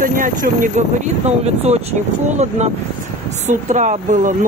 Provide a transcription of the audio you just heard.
Это ни о чем не говорит. На улице очень холодно. С утра было.